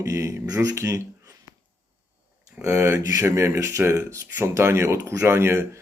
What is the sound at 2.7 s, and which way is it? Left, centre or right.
Speech, right.